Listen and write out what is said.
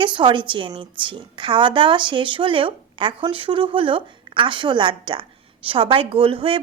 Sorry চেয়ে নিচ্ছি। খাওয়া দাওয়া শেষ হলেও এখন শুরু হলো আসল আড্ডা। সবাই গোল হয়ে।